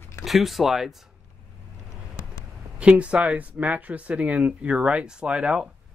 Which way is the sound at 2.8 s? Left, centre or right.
Centre.